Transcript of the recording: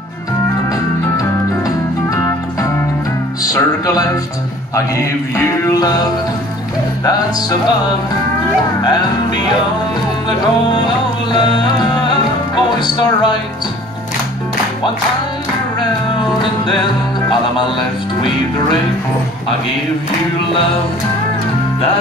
Circle left, I give you love that's above and beyond the call of love. Boys star right, one time around and then out of my left with the rain. I give you love.